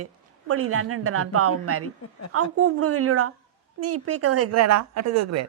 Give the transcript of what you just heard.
வெளியில அண்ணன்ட்ட நான் பாவம் மாதிரி. அவன் கூப்பிடவே இல்லைடா, நீ இப்போ கதை கேட்குறேடா அட்டு கேட்குறேன்.